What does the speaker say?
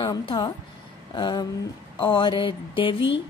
नाम था और डेवी।